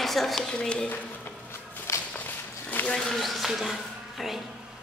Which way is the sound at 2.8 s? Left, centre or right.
Left.